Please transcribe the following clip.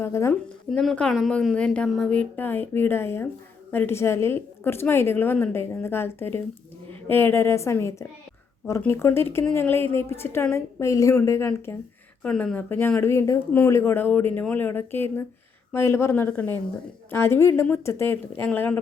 സ്വാഗതം. ഇന്ന് നമ്മൾ കാണാൻ പോകുന്നത് എന്റെ അമ്മ വീടായ മരട്ടിശാലയിൽ കുറച്ച് മയിലുകൾ വന്നിട്ടുണ്ടായിരുന്നു. ഇന്ന് കാലത്തൊരു 7:30 സമയത്ത് ഉറങ്ങിക്കൊണ്ടിരിക്കുന്ന ഞങ്ങളെ എഴുന്നേൽപ്പിച്ചിട്ടാണ് മയിലിനെ കൊണ്ട് കാണിക്കാൻ കൊണ്ടുവന്നത്. അപ്പോൾ ഞങ്ങളുടെ വീടിന്റെ മുകളിൽ കൂടെ ഓടിന്റെ മുകളിലൂടെയൊക്കെ ആയിരുന്നു മയിൽ പറന്നെടുക്കണ്ടായിരുന്നത്. ആദ്യം വീടിന്റെ മുറ്റത്തായിരുന്നു. ഞങ്ങളെ കണ്ട.